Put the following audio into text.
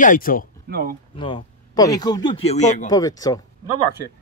Jajco. No. No. Powiedz, Jajko w dupie u jego. Powiedz co. No właśnie.